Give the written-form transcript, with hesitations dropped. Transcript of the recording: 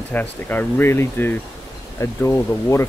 Fantastic. I really do adore the water.